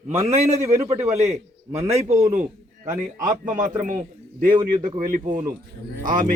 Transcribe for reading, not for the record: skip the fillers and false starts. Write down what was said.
మన్నైనది వెనుపటి వలె మన్నైపోవును, కానీ ఆత్మ మాత్రము దేవుని యొద్దకు వెళ్ళిపోవును. ఆమె.